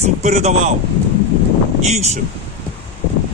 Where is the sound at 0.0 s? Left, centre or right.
Right.